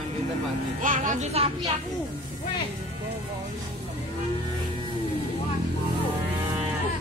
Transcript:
Pinten, Pak? Wah, lanjut sapi aku. Weh.